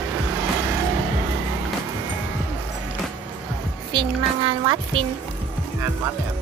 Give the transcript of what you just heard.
ฟินมางานวัดฟิน งานวัดแหละ